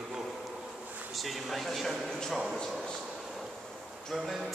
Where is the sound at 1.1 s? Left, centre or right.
Centre.